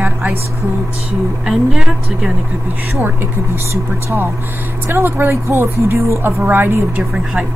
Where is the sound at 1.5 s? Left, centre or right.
Centre.